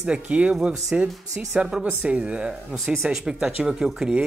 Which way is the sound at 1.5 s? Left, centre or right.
Centre.